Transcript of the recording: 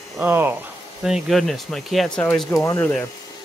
Oh, thank goodness. My cats always go under there.